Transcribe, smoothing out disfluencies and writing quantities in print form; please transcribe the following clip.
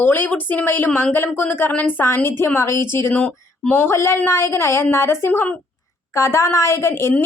ബോളിവുഡ് സിനിമയിലും മംഗലംകുന്ന് കർണൻ സാന്നിധ്യം അറിയിച്ചിരുന്നു. മോഹൻലാൽ നായകനായ നരസിംഹം കഥാനായകൻ.